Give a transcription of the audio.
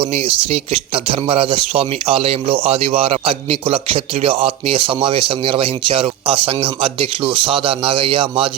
శ్రీకృష్ణ ధర్మరాజస్వామి ఆలయంలో ఆదివారం అగ్నికుల క్షత్రియుల ఆత్మీయ సమావేశం నిర్వహించారు. ఆ సంఘం అధ్యక్షులు సాదా నాగయ్య, మాజీ